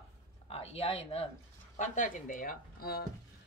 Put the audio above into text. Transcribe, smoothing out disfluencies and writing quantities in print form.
이 아이는 판타지인데요.